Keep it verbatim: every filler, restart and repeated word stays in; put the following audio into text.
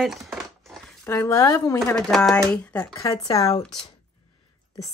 But I love when we have a die that cuts out the